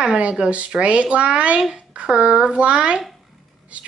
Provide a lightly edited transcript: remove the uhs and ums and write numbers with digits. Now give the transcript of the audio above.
I'm going to go straight line, curve line,